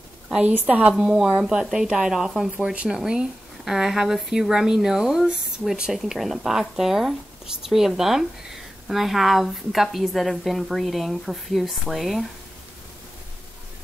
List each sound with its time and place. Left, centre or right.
0.4 s a woman's voice: right
0.9 s a woman's voice: centre